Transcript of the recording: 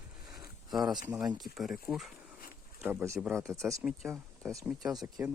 Зараз маленький перекур. Треба зібрати це сміття, те сміття закинути.